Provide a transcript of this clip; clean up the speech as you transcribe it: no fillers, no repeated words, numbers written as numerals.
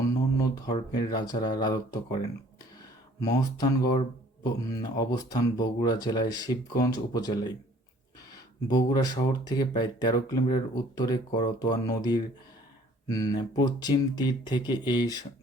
অন্য অন্য ধর্মের রাজারা রাজত্ব করেন। মহাস্থানগড় অবস্থান বগুড়া জেলায় শিবগঞ্জ উপজেলায়। বগুড়া শহর থেকে প্রায় 13 কিলোমিটার উত্তরে করতোয়া নদীর পশ্চিম তীর থেকে এই।